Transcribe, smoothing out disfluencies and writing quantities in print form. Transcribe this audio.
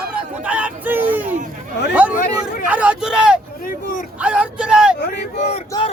আমরা কোথায় আসছি? হরিপুর। আরো জোরে, আরো জোরে। হরিপুর।